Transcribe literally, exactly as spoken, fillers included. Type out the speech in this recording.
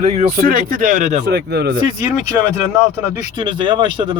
Yoksa Sürekli devrede bu. Sürekli devrede. Siz yirmi kilometrenin altına düştüğünüzde, yavaşladığınızda.